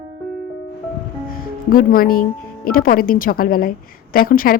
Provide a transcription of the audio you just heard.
Good morning. এটা পরের দিন সকালবেলায়। তো এখন সাড়ে